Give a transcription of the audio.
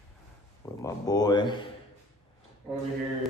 With my boy. Over here.